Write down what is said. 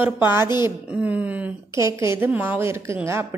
ஒரு பாதி கேக்கு இது மாவு இருக்குங்க. அப்படி.